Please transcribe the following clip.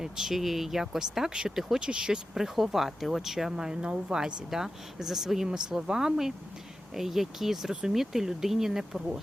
Чи якось так, що ти хочеш щось приховати, от що я маю на увазі, да, за своїми словами, які зрозуміти людині непросто.